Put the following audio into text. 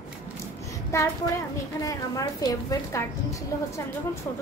তারপরে আমি এখানে আমার ফেভারিট কার্টুন ছিল হচ্ছে, আমি যখন ছোট